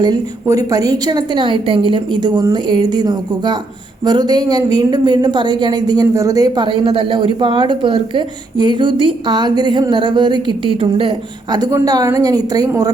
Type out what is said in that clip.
ഒരു പരീക്ഷണത്തിനായിട്ടെങ്കിലും ഇത് ഒന്ന് എഴുതി നോക്കുക. വെറുതെ ഞാൻ വീണ്ടും വീണ്ടും പറയുകയാണ്, ഇത് ഞാൻ വെറുതെ പറയുന്നതല്ല. ഒരുപാട് പേർക്ക് എഴുതി ആഗ്രഹം നിറവേറി കിട്ടിയിട്ടുണ്ട്. അതുകൊണ്ടാണ് ഞാൻ ഇത്രയും.